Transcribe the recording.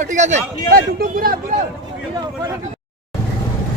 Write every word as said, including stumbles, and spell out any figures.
ঠিক আছে। এই টুকটুক ঘুরা ঘুরা।